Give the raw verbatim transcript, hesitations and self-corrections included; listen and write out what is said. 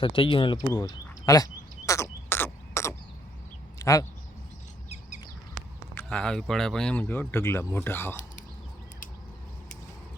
થઈ ગયું એટલે પૂરું. હાલે હાલ. હા, આવી પડે પણ એમ જો ઢગલા મોટા. હા.